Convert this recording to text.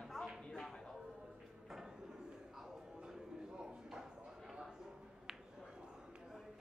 啲啦，係咯。